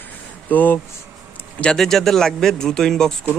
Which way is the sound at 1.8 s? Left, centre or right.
Centre.